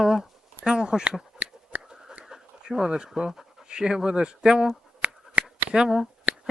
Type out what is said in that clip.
Temo, Temo, chodź tu. Siemaneczko, siemaneczko, Temo, Temo.